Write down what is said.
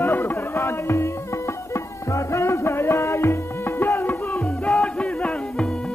Annabi da Qur'ani. Kakansa ya yi, yanzu gashi nan.